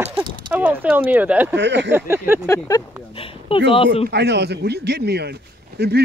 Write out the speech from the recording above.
I won't film you then. They can't get you on that. That's awesome. I know. I was like, what are you getting me on? And